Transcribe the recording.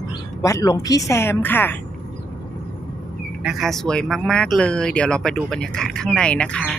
วัดหลวงพี่แซมค่ะ นะคะ สวยมากๆเลย เดี๋ยวเราไปดูบรรยากาศข้างในนะคะ